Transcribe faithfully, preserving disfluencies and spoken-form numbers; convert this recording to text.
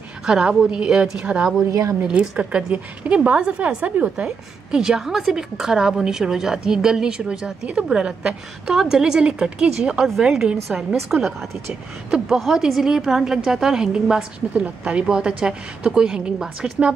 ख़राब हो रही है जी, ख़राब हो रही है, हमने लीव्स कट कर दिए। लेकिन बाज़ दफ़ा ऐसा भी होता है कि यहाँ से भी ख़राब होनी शुरू हो जाती है, गलनी शुरू हो जाती है, तो बुरा लगता है। तो आप जल्दी जल्दी कट कीजिए और well drain soil में इसको लगा दीजिए, तो बहुत ईजिली ये प्लांट लग जाता है। और हैंगिंग बास्केट में तो लगता भी बहुत अच्छा है। तो कोई हैंगिंग बास्केट्स में आप।